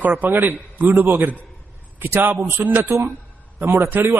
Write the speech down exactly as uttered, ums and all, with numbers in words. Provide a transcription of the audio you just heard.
കുഴപ്പങ്ങളിൽ വീണുപോകരുത്. കിതാബും സുന്നത്തും നമ്മുടെ തെളിവാണ്.